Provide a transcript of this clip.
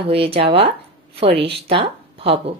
হয়ে যাওয়া ফরিস্তা ভব।